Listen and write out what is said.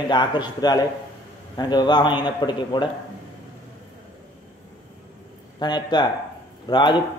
ఆకర్షితురాలే. తనకి వివాహం అయినప్పటికీ కూడా తన యొక్క రాజు.